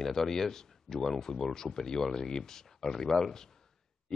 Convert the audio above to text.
Eliminatòries, jugant un futbol superior als equips, als rivals.